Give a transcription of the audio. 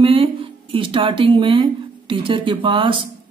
में स्टार्टिंग में टीचर के पास।